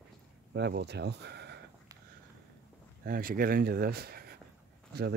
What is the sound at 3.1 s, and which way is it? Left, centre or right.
Speech, right.